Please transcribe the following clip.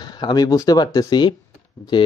আমি বুঝতে পারতেছি যে।